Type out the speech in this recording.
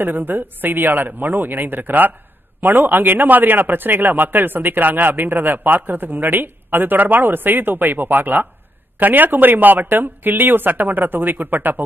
இருந்து செய்தியாளர் மனு இணைந்திருக்கிறார். மனு, அங்க என்ன மாதிரியான பிரச்சனைகளை மக்கள் சந்திக்கிறாங்க அப்படின்றத பார்க்கறதுக்கு முன்னாடி அது தொடர்பான ஒரு செய்தி தொகுப்பை இப்போ பார்க்கலாம். கன்னியாகுமரி மாவட்டம் கிள்ளியூர் சட்டமன்ற தொகுதிக்குட்பட்ட